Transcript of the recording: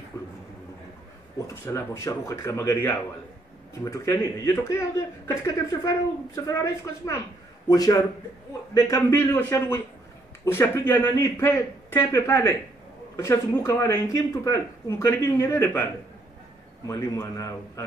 Watu salama washaruka katika magari yao wale. Kimetokea nini? Haijatokea katikati ya msafara wa rais kwa simama. Dakika mbili washapiga nani tepe pale. Washazunguka wale, ingie mtu pale, umkaribini Nyerere pale. Mwalimu ana.